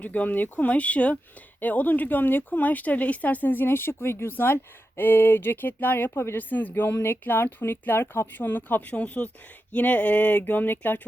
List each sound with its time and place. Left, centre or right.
0.0 s speech: left
4.4 s speech: left
9.7 s a sound: left
10.4 s speech: left